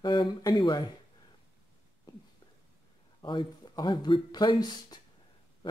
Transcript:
Anyway, I've replaced